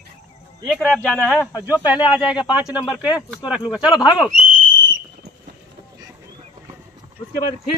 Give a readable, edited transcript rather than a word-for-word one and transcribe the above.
एक रैप जाना है और जो पहले आ जाएगा 5 नंबर पे उसको रख लूंगा। चलो भागो। उसके बाद फिर।